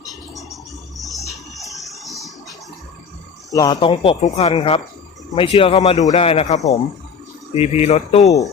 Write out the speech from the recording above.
หล่อตรงปกทุกคันครับ ไม่เชื่อเข้ามาดูได้นะครับผม PP รถตู้